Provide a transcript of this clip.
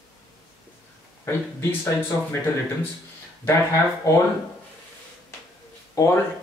right? These types of metal atoms that have all